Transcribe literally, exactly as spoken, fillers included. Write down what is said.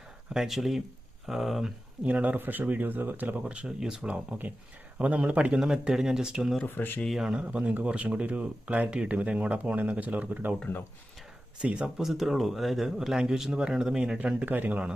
അപ്പോൾ ആക്ച്വലി ഇങ്ങനെയുള്ള refresher videos ചിലപ്പോൾ കുറച്ച് യൂസ്ഫുൾ ആവും. ഓക്കെ, അപ്പോൾ നമ്മൾ പഠിക്കുന്ന മെത്തേഡ് ഞാൻ ജസ്റ്റ് ഒന്ന് റിഫ്രഷ് ചെയ്യുകയാണ്. അപ്പോൾ നിങ്ങൾക്ക് കുറച്ചും കൂടി ഒരു ക്ലാരിറ്റി കിട്ടും, ഇത് എങ്ങോട്ടാണ് പോകണമെന്നൊക്കെ ചിലവർക്കൊരു ഡൗട്ട് ഉണ്ടാവും. സി, സപ്പോസ് ഇത്രേ ഉള്ളൂ. അതായത് ഒരു ലാംഗ്വേജ് എന്ന് പറയുന്നത് മെയിനായിട്ട് രണ്ട് കാര്യങ്ങളാണ്.